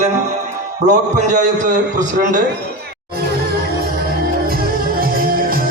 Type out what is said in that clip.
Block panchayat president.